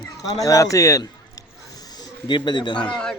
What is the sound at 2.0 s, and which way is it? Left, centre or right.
Speech, left.